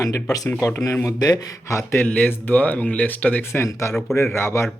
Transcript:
100% কটনের মধ্যে হাতে লেস দেওয়া এবং লেসটা দেখছেন, তার উপরে রাবার।